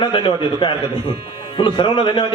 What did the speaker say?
धन्यवाद देतो, काय हरकत नाही. म्हणून सर्वांना धन्यवाद.